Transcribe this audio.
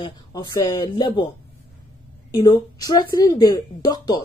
Labor, threatening the doctors.